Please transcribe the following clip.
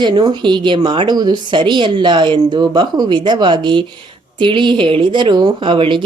ರಾಜನು ಹೀಗೆ ಮಾಡುವುದು ಸರಿಯಲ್ಲ ಎಂದು ಬಹು ವಿಧವಾಗಿ ತಿಳಿ ಹೇಳಿದರೂ ಅವಳಿಗೆ.